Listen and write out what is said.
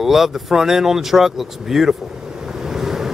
Love the front end on the truck, looks beautiful.